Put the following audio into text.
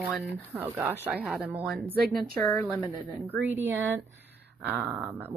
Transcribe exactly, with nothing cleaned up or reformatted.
On, oh gosh, I had him on Signature, limited ingredient. Um,